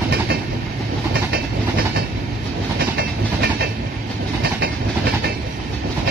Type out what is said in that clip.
(no speech)